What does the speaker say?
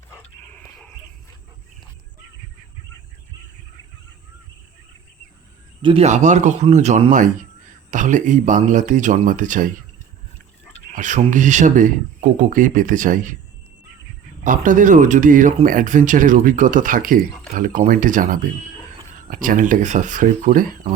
যদি আবার কখনো জন্মাই তাহলে এই বাংলাতেই জন্মাতে চাই, আর সঙ্গী হিসাবে কোকোকেই পেতে চাই। আপনাদেরও যদি এইরকম অ্যাডভেঞ্চারের অভিজ্ঞতা থাকে তাহলে কমেন্টে জানাবেন, আর চ্যানেলটাকে সাবস্ক্রাইব করে আমার।